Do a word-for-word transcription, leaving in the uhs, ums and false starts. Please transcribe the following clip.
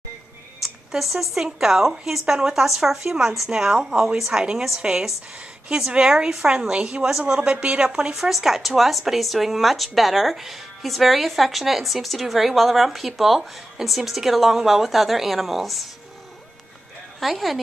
This is Cinco. He's been with us for a few months now, always hiding his face. He's very friendly. He was a little bit beat up when he first got to us, but he's doing much better. He's very affectionate and seems to do very well around people and seems to get along well with other animals. Hi, honey.